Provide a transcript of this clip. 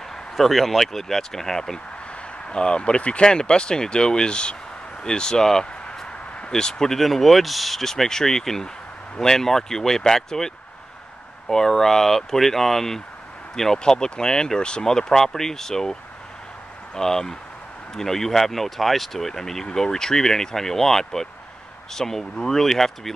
Very unlikely that's going to happen. But if you can, the best thing to do is put it in the woods. Just make sure you can landmark your way back to it, or put it on, you know, public land or some other property, so you know, you have no ties to it. I mean, you can go retrieve it anytime you want, but someone would really have to be